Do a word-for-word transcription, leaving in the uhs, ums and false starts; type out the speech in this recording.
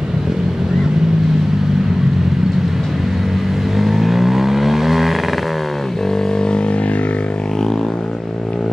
(no speech)